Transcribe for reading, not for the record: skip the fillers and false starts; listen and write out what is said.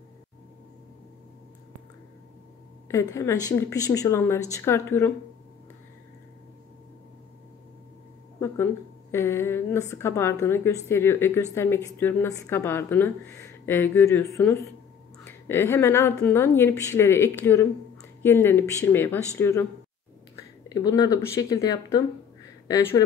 Evet, hemen şimdi pişmiş olanları çıkartıyorum. Bakın nasıl kabardığını göstermek istiyorum. Nasıl kabardığını görüyorsunuz. Hemen ardından yeni pişileri ekliyorum. Yenilerini pişirmeye başlıyorum. Bunları da bu şekilde yaptım. Şöyle.